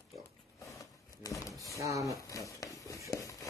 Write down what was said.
Donc, nous samen dat zo.